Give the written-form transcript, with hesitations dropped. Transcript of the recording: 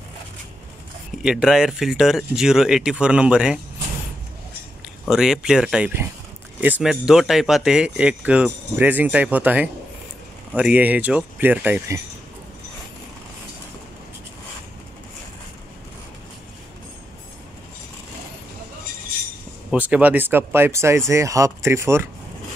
ये dryer filter 084 number है और ये फ्लेयर टाइप है। इसमें दो टाइप आते हैं, एक ब्रेजिंग टाइप होता है और ये है जो फ्लेयर टाइप है। उसके बाद इसका पाइप साइज़ है 1/2 3/4।